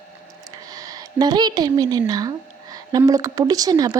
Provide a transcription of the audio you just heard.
நிறைய டைம் என்னென்னா, நம்மளுக்கு பிடிச்ச நபர்.